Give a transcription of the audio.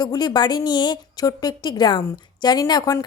এগুলি বাড়ি নিয়ে ছোট্ট একটি গ্রাম। জানি না ওখানকার।